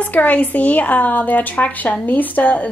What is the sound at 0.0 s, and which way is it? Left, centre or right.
A woman's voice, left.